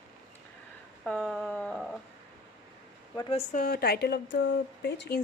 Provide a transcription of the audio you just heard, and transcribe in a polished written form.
What was the title of the page? In